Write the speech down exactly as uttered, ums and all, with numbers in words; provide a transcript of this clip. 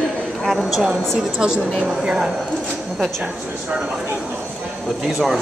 Adam Jones. See, that tells you the name up here on the picture. But these aren't.